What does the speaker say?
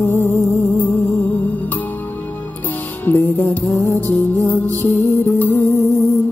내가 가진 현실은.